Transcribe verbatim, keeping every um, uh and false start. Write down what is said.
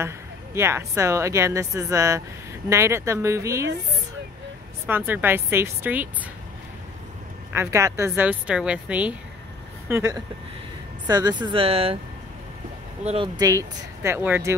Yeah, so again, this is a night at the movies, sponsored by Safe Street. I've got the Zoster with me. So this is a little date that we're doing.